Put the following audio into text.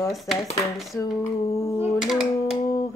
Cosas en su lugar.